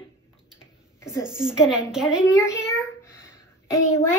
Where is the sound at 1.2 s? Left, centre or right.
Centre.